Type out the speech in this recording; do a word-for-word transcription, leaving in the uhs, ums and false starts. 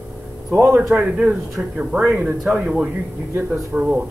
So all they're trying to do is trick your brain and tell you, well, you, you get this for a little.